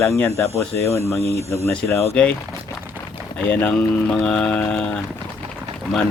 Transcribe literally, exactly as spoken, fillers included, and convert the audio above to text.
Lang yan. Tapos ayun, mangingitlog na sila, okay? Ayan ang mga manok.